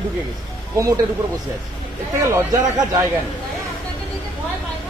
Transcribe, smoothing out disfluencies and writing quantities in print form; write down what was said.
ঢুকে গেছে, কোমোটের উপর বসে আছে। এর থেকে লজ্জা রাখার জায়গা নেই।